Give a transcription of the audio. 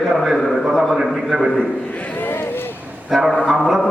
হয়ে যাবে। কথা বলেন ঠিক না বেঠিক? কারণ আমরা তো।